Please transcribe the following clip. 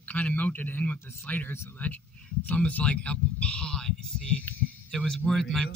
Kind of melted in with the cider, so that it's almost like apple pie. See, it was worth my.